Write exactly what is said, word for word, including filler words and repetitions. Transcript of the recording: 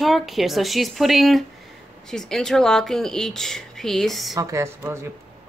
Dark here. So she's putting, she's interlocking each piece. Okay, I suppose you.